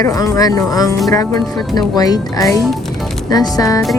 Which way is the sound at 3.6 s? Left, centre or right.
Centre.